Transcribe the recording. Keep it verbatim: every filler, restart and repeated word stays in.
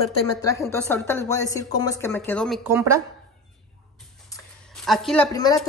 Y me traje. Entonces ahorita les voy a decir cómo es que me quedó mi compra. Aquí la primera.